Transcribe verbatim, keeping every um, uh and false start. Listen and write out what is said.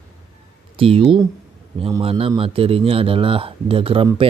T U, yang mana materinya adalah diagram Venn.